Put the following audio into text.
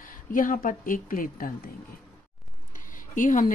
यहाँ पर एक प्लेट डाल देंगे। ये हमने।